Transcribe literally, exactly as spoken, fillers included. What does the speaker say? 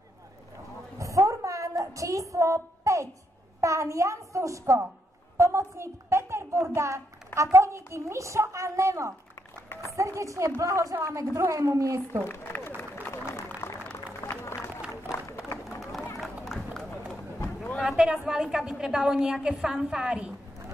Furman číslo päť, pán Jan Suško, pomocník Peter Burda a koníky Mišo a Nemo. Srdečne blahoželáme k druhému miestu. No a teraz, Valika, by trebalo nejaké fanfáry.